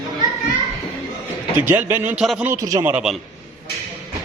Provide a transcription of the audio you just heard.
Gel, ben ön tarafına oturacağım arabanın.